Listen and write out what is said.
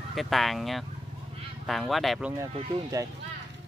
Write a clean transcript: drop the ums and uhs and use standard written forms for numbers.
Cái tàn nha, tàn quá đẹp luôn nha cô chú anh chị.